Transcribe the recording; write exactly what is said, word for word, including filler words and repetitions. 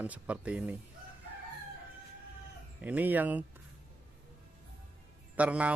Seperti ini. Ini yang ternaung.